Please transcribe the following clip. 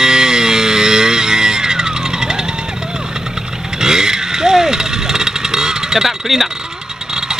やった、クリーンだ。